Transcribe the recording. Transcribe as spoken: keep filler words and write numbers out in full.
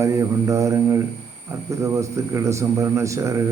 ഭണ്ഡാരങ്ങൾ, അർപ്പിത വസ്തുക്കളുടെ സംഭരണശാലകൾ.